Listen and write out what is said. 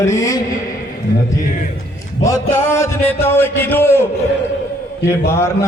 કરી નથી. બધા જ નેતાઓએ કીધું કે બહારના.